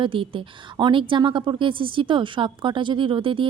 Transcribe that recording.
দিতে। অনেক জামা কাপড় কেচেছি তো, সব কটা যদি রোদে দিয়ে।